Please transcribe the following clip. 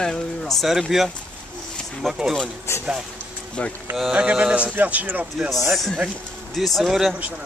Serbia, Makedonia. Dise ore.